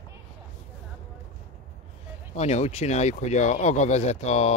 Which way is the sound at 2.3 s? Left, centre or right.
Left.